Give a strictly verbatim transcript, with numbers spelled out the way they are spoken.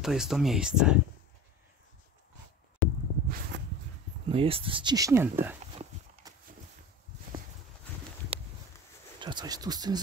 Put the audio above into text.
To jest to miejsce. No jest ściśnięte. Trzeba coś tu z tym